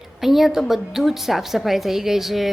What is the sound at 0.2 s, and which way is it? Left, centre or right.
A woman's voice, centre.